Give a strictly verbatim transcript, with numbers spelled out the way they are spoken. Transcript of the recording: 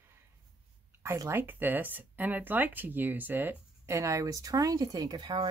I like this and I'd like to use it, and I was trying to think of how